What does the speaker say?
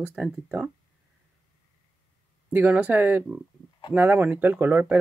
Tantito. Digo, no sé nada bonito el color, pero